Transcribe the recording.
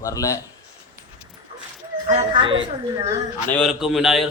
வரல. ஓகே, அனைவருக்கும் விநாயகர்.